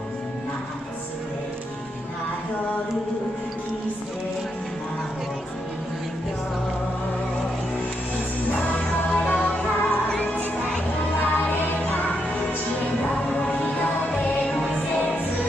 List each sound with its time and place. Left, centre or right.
8.5 s music: left
11.1 s music: left
13.1 s music: left